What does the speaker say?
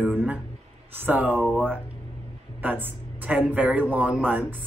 So that's 10 very long months.